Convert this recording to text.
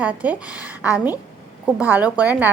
সাথে আমি খুব ভালো করে।